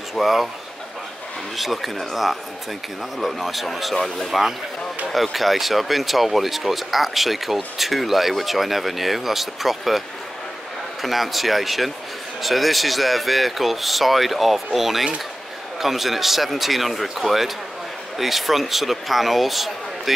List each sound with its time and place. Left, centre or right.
0.1 s speech: centre
1.6 s speech: centre